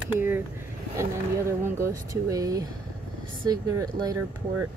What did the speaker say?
Here, and then the other one goes to a cigarette lighter port.